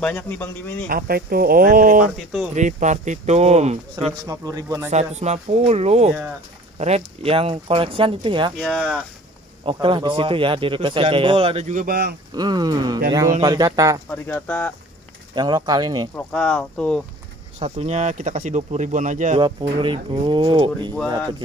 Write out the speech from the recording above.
Banyak nih Bang Dimi nih. Apa itu? Oh, Tripartitum. Tripartitum. 150 ribuan aja. 150. Ya. Red yang koleksian itu ya? Ya. Oke lah di situ ya, di request aja ya. Ada juga Bang. Yang varigata. Varigata. Yang lokal ini. Lokal tuh. Satunya kita kasih 20 ribuan aja. 20 ribu. 20 ribuan. Iya,